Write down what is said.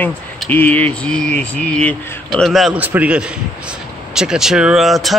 Here, here, here. Other than that, it looks pretty good. Check out your tire.